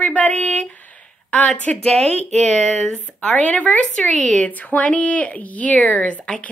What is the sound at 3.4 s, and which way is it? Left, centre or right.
Speech, left.